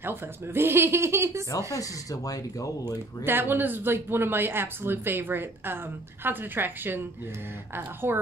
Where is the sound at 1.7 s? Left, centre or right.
Left.